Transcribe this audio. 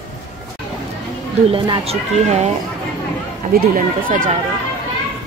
दुल्हन आ चुकी है, अभी दुल्हन को सजा रहे.